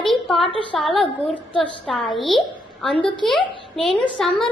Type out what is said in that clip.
పాఠశాల గుర్తొస్తాయి. అందుకే నేను సమ్మర్.